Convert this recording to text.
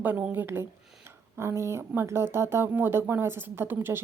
बनवून घेतले. आणि म्हटलं आता आता मोदक बनवायचं सुद्धा तुमच्याशी.